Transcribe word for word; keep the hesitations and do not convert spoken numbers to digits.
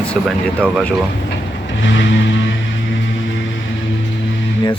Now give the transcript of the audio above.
Co będzie to ważyło. Mięso.